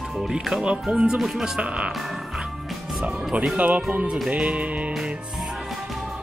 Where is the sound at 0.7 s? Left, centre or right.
Centre.